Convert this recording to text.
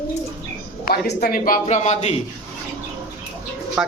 পাকিস্তানি বাবরা মাদি।